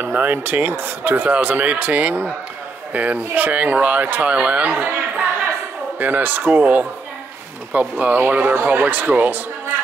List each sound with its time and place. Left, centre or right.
0.0 s a sound: right
0.4 s speech: right
5.9 s speech: right